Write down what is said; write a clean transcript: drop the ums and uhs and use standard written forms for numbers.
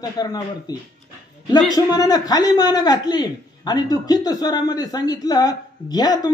अंतःकरणावरती. लक्ष्मणानं खाली मान घातली आणि दुःखित स्वरामध्ये सांगितलं, घ्या.